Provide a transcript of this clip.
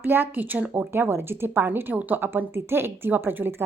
आपल्या किचन ओट्यावर जिथे पाणी ठेवतो आपण तिथे एक दिवा प्रज्वलित.